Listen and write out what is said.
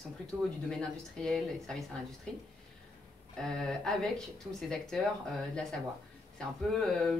Sont plutôt du domaine industriel et services à l'industrie, avec tous ces acteurs de la Savoie. C'est un peu